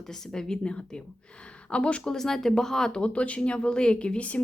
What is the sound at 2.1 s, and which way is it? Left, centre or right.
Speech, centre.